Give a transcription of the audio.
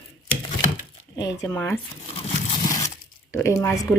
এই যে মাছ, তো এই মাছগুলো।